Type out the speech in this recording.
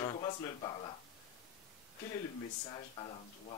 Je commence même par là. Quel est le message à l'endroit?